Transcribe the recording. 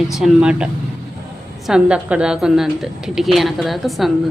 అనమాట. సందు అక్కడ దాకా ఉంది అంతే, కిటికీ వెనక దాకా సందు.